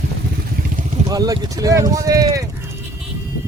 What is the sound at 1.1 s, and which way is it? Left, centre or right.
Speech, right.